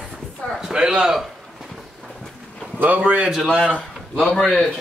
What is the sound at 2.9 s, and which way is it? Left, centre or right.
Speech, right.